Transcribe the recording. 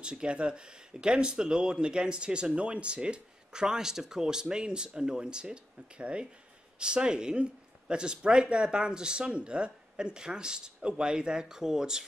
Together against the Lord and against his anointed. Christ, of course, means anointed, okay, saying, let us break their bands asunder and cast away their cords.